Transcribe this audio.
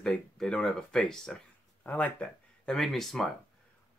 They don't have a face. I like that. That made me smile.